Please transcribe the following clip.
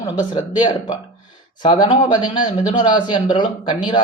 ரொம்ப சிரத்தையாக இருப்பாள். சாதாரணமாக பார்த்தீங்கன்னா இந்த மிதுன ராசி அன்பர்களும் கன்னி.